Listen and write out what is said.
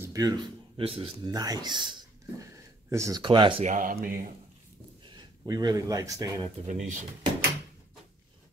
Beautiful. This is nice. This is classy. I mean, we really like staying at the Venetian.